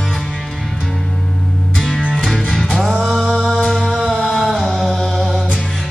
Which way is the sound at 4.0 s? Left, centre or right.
Centre.